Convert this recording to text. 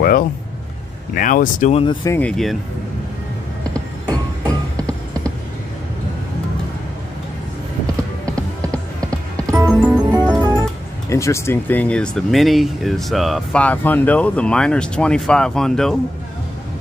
Well, now it's doing the thing again. Interesting thing is the mini is 5 hundo, the minor's 25 hundo.